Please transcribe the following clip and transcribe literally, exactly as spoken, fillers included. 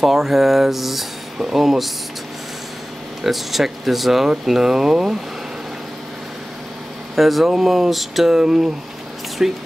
Far has almost, let's check this out now, has almost um, three.